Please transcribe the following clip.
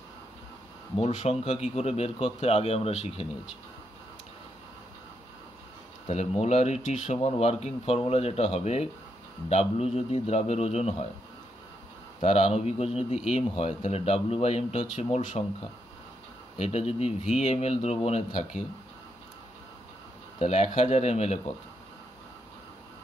মোল সংখ্যা কি করে বের করতে আগে আমরা শিখে নিয়েছি। তাহলে মোলারিটি সমান ওয়ার্কিং ফর্মুলা যেটা হবে, ডাব্লু যদি দ্রাবের ওজন হয়, তার আণবিক ওজন যদি এম হয়, তাহলে ডাব্লু বাই এমটা হচ্ছে মোল সংখ্যা। এটা যদি VML দ্রবণে থাকে, তাহলে 1000 ml কত?